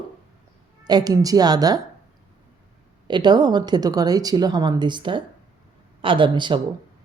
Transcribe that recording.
1 ইঞ্চি আদা, এটাও আমার থেতো করাই ছিল হামানদিস্তায়, আদা মেশাবো।